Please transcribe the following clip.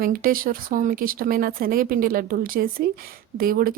వెంకటేశ్వర స్వామికి ఇష్టమైన శనగపిండి లడ్డూలు చేసి దేవుడికి.